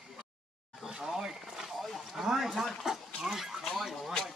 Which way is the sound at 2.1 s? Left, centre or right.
Centre.